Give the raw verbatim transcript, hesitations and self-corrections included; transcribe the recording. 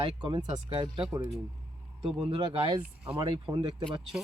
Like, comment, সাবস্ক্রাইবটা করে দিন। তো বন্ধুরা, গাইজ, আমার এই ফোন দেখতে পাচ্ছ।